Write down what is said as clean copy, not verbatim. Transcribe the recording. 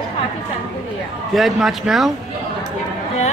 You had much, Mel? Yeah.